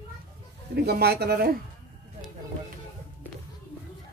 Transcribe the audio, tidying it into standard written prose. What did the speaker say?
Ini gamay ta na rin.